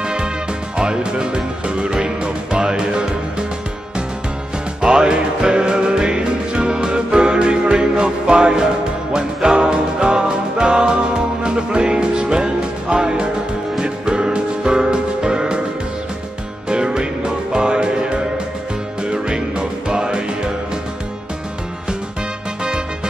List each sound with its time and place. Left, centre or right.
0.0 s music: right
0.7 s speech: right
4.8 s music: right
16.6 s music: right